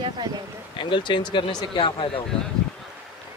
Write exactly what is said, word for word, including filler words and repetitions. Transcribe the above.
क्या फ़ायदा होता है? एंगल चेंज करने से क्या फ़ायदा होगा?